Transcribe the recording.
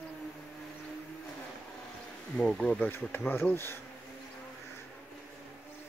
More grow bags for tomatoes.